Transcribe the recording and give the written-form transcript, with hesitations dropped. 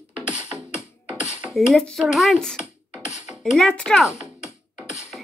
Let's go. Let's go.